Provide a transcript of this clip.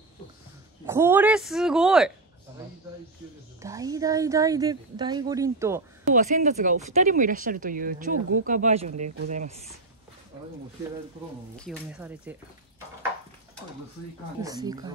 これすごい。大大大で大五輪塔。今日は先達がお二人もいらっしゃるという超豪華バージョンでございます。清めされて。薄い。